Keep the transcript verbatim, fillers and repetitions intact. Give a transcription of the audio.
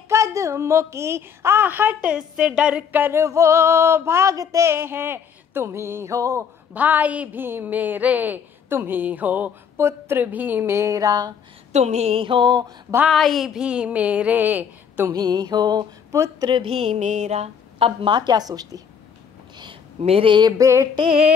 कदमों की आहट से डर कर वो भागते हैं। तुम ही हो भाई भी मेरे, तुम ही हो पुत्र भी मेरा, तुम ही हो भाई भी मेरे, तुम ही हो पुत्र भी मेरा। अब माँ क्या सोचती है, मेरे बेटे।